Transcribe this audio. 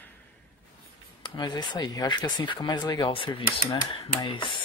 Mas é isso aí, eu acho que assim fica mais legal o serviço, né? Mais.